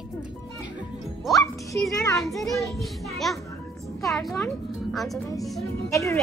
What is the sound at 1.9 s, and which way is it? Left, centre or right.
Speech, centre.